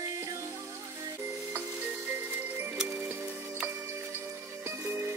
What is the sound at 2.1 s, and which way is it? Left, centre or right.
Music, right.